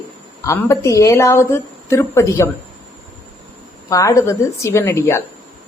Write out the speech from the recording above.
57வது திருப்பதிகம். பாடுவது சிவனடியாள்.